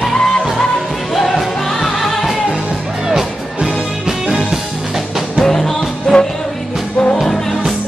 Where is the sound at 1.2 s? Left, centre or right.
Centre.